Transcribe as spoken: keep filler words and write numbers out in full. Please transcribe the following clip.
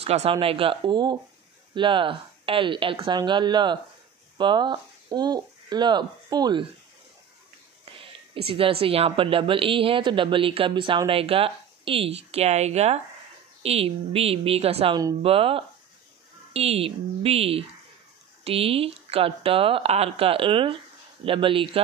उसका साउंड आएगा उ, ल, एल, एल का साउंड आएगा ल, प, उ, ल, पुल। इसी तरह से यहाँ पर डबल ई है तो डबल ई का भी साउंड आएगा ई। क्या आएगा? ई। बी, बी का साउंड ब, E, B. T का ट, आर का र, डबल ई का।